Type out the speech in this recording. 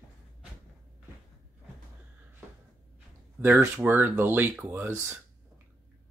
There's where the leak was.